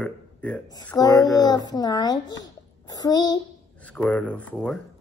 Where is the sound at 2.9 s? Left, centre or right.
Centre.